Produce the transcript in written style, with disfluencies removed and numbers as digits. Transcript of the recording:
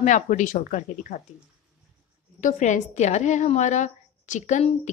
मैं आपको dish out करके दिखाती हूँ। तो फ्रेंड्स, तैयार है हमारा चिकन।